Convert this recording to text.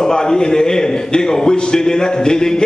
Somebody in the end, they're gonna wish they didn't.